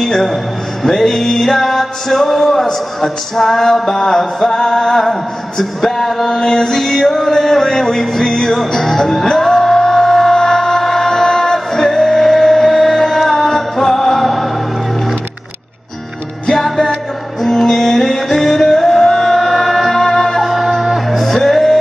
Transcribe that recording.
Made our choice, a trial by fire. To battle is the only way we feel alive. Fell apart. Got back up and ended up.